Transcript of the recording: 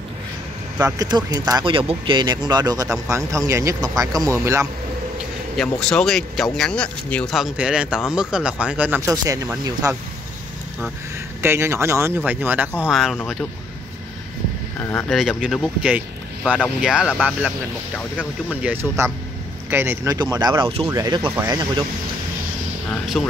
Và kích thước hiện tại của dòng bút chì này cũng đo được là tầm khoảng thân dài nhất là khoảng có 10-15. Và một số cái chậu ngắn á, nhiều thân thì nó đang tầm ở mức là khoảng có 5-6 cm nhưng mà nhiều thân. Cây nhỏ nhỏ nhỏ như vậy nhưng mà đã có hoa luôn rồi cô chú. Đây là dòng dưa bút chì và đồng giá là 35.000 một chậu cho các cô chú mình về sưu tầm. Cây này thì nói chung là đã bắt đầu xuống rễ rất là khỏe nha cô chú. Xuống.